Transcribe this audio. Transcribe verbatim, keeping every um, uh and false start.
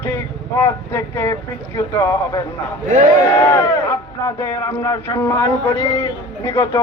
ঠিক পথ থেকে বিচ্যুত হবেন না। আপনাদের আমরা সম্মান করি। বিগত।